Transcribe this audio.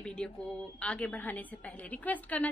Video को आगे बढ़ाने से पहले रिक्वेस्ट करना।